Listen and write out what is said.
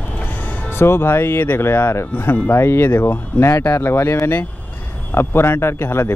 सो भाई ये देख लो यार, भाई ये देखो नया टायर लगवा लिया मैंने, अब पुराने टायर की हालत देखो।